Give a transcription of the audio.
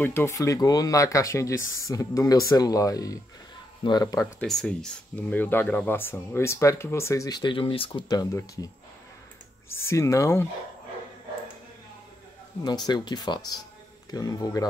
Bluetooth ligou na caixinha do meu celular e não era para acontecer isso no meio da gravação. Eu espero que vocês estejam me escutando aqui. Se não, não sei o que faço, porque eu não vou gravar.